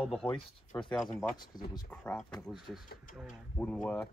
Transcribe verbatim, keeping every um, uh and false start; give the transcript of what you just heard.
The hoist for a thousand bucks because it was crap and it was just wouldn't work.